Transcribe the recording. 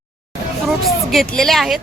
Fruits घेतलेले आहेत.